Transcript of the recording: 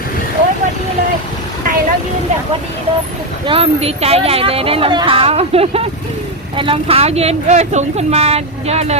โอ้ยพอดีเลยใส่แล้วยืนแบบพอดีเลย ย่อมดีใจใหญ่เลยได้รองเท้า ได้รองเท้ายืนเออสูงขึ้นมาเยอะเลย